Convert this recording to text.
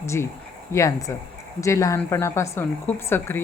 जी यांचं, जे लहानपणापासून खूप सक्रिय.